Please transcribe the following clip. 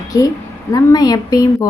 நம்ம எப்பயும்.